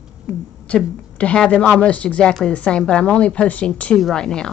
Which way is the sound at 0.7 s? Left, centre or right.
Left.